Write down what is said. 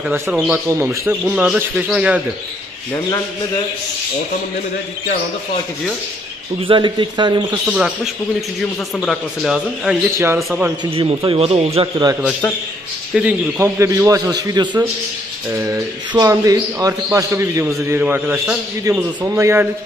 Arkadaşlar 10 dakika olmamıştı. Bunlar da çiftleşme geldi. Nemlenme de, ortamın nemi de ciddi anlamda fark ediyor. Bu güzellikte iki tane yumurtasını bırakmış. Bugün üçüncü yumurtasını bırakması lazım. En geç yarın sabah üçüncü yumurta yuvada olacaktır arkadaşlar. Dediğim gibi komple bir yuva açılış videosu şu an değil, artık başka bir videomuzda diyelim arkadaşlar. Videomuzun sonuna geldik.